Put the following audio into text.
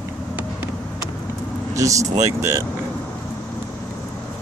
Just like that.